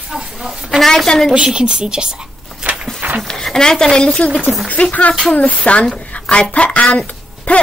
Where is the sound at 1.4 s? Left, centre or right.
Centre.